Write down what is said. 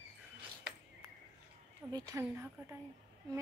अभी ठंडा का टाइम।